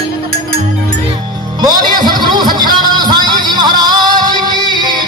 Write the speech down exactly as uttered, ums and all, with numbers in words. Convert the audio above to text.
बोलिए सतगुरु सच्चिदानंद साईं जी महाराज की।